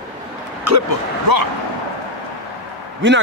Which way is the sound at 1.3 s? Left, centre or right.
Right.